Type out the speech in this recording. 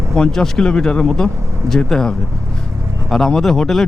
50 কিলোমিটারের মতো যেতে হবে। আর আমাদের হোটেলের